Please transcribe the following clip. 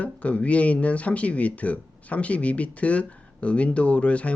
그 위에 있는 32비트 윈도우를 사용.